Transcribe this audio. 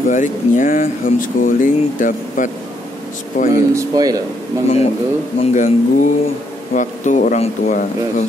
Sebaliknya, homeschooling dapat spoil, mengganggu waktu orang tua.